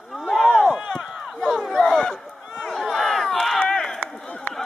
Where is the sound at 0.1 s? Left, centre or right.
Centre.